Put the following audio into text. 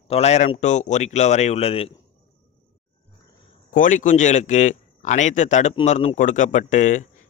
900 to 1 kilo வரை உள்ளது. கோழி குஞ்சுகளுக்கு அனைத்து தடுப்பு மருந்தும் கொடுக்கப்பட்டு.